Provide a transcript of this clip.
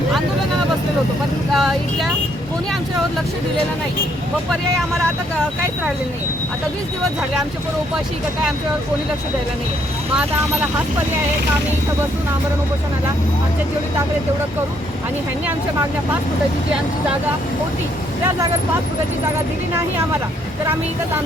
आंदोलनाला बसलेलो होतो, पण इथल्या कोणी आमच्यावर लक्ष दिलेलं नाही. मग पर्याय आम्हाला आता काहीच राहिले नाही. आता 20 दिवस झाले आमच्या पोरं उपाशी का काय, आमच्यावर कोणी लक्ष द्यायला नाही. मग आता आम्हाला हाच पर्याय आहे का आम्ही इथं बसून आमरण उपोषणाला आमच्या जेवढी ताकद आहे तेवढं करू. आणि ह्यांनी आमच्या मागण्या 5 फुटाची जी आमची जागा होती त्या जागेत 5 फुटाची जागा दिली नाही आम्हाला, तर आम्ही इथंच.